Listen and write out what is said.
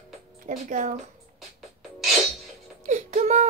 There we go. Come on.